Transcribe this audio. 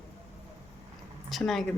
ಚೆನ್ನಾಗಿದೆ.